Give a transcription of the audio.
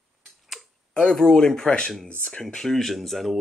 Overall impressions, conclusions, and all